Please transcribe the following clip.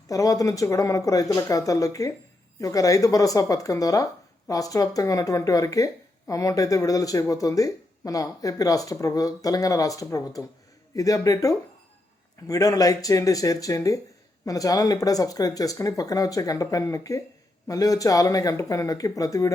తర్వాత నుంచి కూడా మనకు రైతుల ఖాతాల్లోకి ఈ యొక్క రైతు భరోసా పథకం ద్వారా రాష్ట్ర వ్యాప్తంగా ఉన్నటువంటి వారికి అమౌంట్ అయితే విడుదల చేయబోతోంది మన ఏపీ రాష్ట్ర ప్రభుత్వం, తెలంగాణ రాష్ట్ర ప్రభుత్వం. ఇదే అప్డేటు. వీడియోను లైక్ చేయండి, షేర్ చేయండి. మన ఛానల్ని ఇప్పుడే సబ్స్క్రైబ్ చేసుకుని పక్కనే వచ్చే గంట పైన నొక్కి, మళ్ళీ వచ్చే ఆలనే గంట పైన నొక్కి ప్రతి వీడియో.